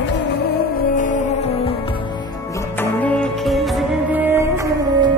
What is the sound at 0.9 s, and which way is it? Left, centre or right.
Music, centre.